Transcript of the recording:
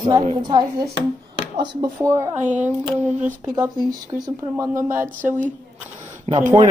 Magnetize this, and also before I am going to just pick up these screws and put them on the mat so we now point.